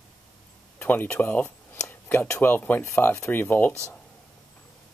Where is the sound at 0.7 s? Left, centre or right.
Left.